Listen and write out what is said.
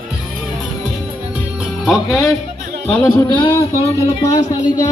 Oke, kalau sudah tolong dilepas talinya.